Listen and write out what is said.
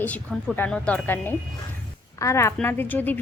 বেশিক্ষণ ফোটানোর দরকার নেই। আর আপনাদের যদি